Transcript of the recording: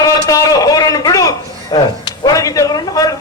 ಬರ್ತಾರೋ ಅವರನ್ನು ಬಿಡು, ಒಳಗಿದ್ದವರನ್ನು ಹೊರಗೆ.